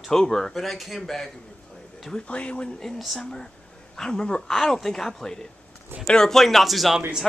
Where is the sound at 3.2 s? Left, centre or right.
Centre.